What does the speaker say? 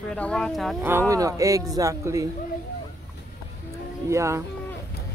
Afraid of water. And we know exactly. Yeah.